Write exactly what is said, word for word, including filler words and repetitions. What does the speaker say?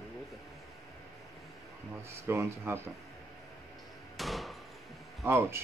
What's going to happen? Ouch.